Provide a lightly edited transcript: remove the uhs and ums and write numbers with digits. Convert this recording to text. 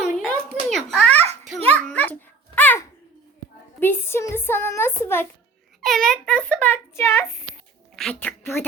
Yapma. Ah, yapma. Ah. Biz şimdi sana nasıl bak? Evet, nasıl bakacağız? Artık burada.